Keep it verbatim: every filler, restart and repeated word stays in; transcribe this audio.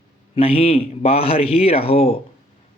Nahi బాహర్ he రహో.